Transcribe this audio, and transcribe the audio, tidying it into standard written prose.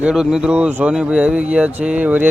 ખેડૂત મિત્રો, સોનીભાઈ આવી ગયા છે.